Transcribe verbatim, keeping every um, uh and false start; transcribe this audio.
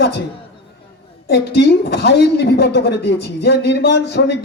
কাছে একটি ফাইল লিপিবদ্ধ করে দিয়েছি যে নির্মাণ শ্রমিক।